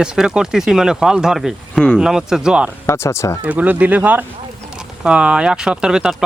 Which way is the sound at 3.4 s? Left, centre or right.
Centre.